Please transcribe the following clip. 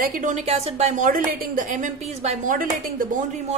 Arachidonic acid, by modulating the MMPs, by modulating the bone remodeling.